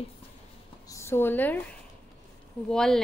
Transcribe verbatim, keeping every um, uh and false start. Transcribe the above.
Solar wall.